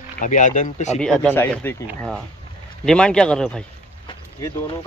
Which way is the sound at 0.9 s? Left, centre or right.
Centre.